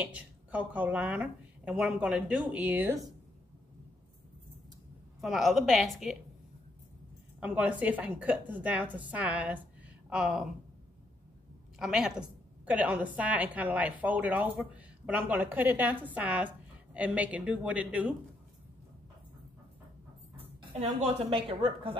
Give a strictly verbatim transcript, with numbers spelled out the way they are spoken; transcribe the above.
Inch cocoa liner. And what I'm gonna do is, for my other basket, I'm gonna see if I can cut this down to size. Um, I may have to cut it on the side and kinda like fold it over, but I'm gonna cut it down to size and make it do what it do. And I'm going to make it rip because